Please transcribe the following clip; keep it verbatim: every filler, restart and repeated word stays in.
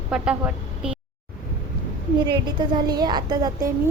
पटापट. मी रेडी तर झाली आहे, आता जाते मी.